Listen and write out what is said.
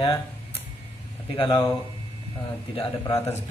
Tapi kalau tidak ada peralatan.